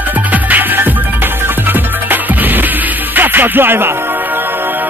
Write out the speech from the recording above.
That's the driver.